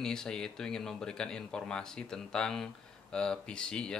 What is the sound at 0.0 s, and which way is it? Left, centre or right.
Speech, centre.